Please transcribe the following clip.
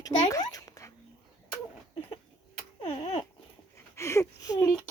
তাই না?